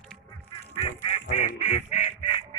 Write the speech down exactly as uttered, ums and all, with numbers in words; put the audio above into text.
Ayan.